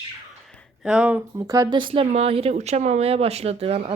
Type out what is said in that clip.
Ya Mukaddes'le Mahir'e uçamamaya başladı. Ben